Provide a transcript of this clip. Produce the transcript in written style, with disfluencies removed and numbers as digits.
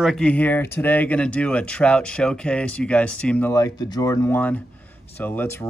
Rookie here. Today gonna do a trout showcase. You guys seem to like the Jordan 1, so let's